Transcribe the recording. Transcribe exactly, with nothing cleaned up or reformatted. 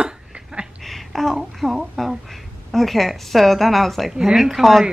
Ow, ow, ow. Okay, so then I was like, let me call.